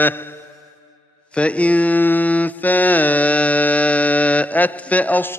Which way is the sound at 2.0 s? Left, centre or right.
Left.